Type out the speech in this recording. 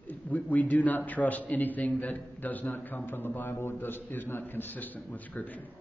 We do not trust anything that does not come from the Bible, is not consistent with Scripture.